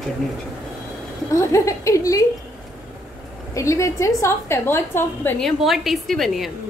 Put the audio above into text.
चटनी अच्छी। और इडली भी अच्छी है, सॉफ्ट है, बहुत सॉफ्ट बनी है, बहुत टेस्टी बनी है।